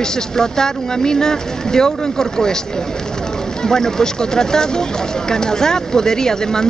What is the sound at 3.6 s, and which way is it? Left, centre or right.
Speech, centre.